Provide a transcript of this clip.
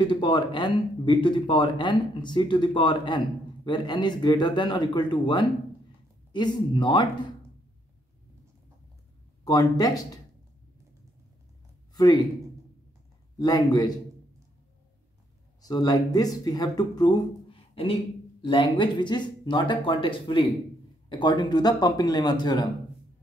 To the power n, b to the power n and c to the power n, where n is greater than or equal to 1, is not context free language. So like this we have to prove any language which is not a context free according to the pumping lemma theorem.